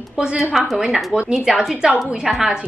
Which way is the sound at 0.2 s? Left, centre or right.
Right.